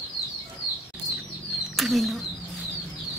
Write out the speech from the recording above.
Bueno.